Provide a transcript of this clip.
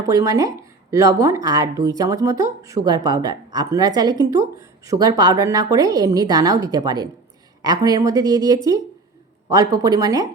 পরিমাণে লবণ আর 2 চামচ মতো সুগার পাউডার। আপনারা চাইলে কিন্তু সুগার পাউডার না করে এমনি দানাও দিতে পারেন। এখন এর মধ্যে দিয়ে দিয়েছি অল্প পরিমাণে।